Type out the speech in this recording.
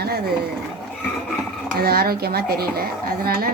அது ஆரோக்கியமாக தெரியல. அதனால்.